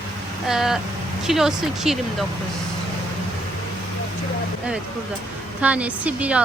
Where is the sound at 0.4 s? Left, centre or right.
Centre.